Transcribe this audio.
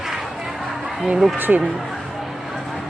มีลูกชิ้น